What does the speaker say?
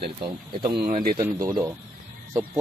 Itong nandito na dulo. Oh. So,